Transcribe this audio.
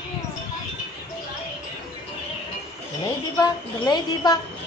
The ladybug, the ladybug.